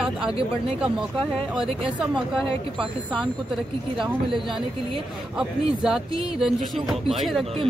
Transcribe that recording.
आगे बढ़ने का मौका है और एक ऐसा मौका है कि पाकिस्तान को तरक्की की राहों में ले जाने के लिए अपनी ज़ाती रंजिशों को पीछे रख के।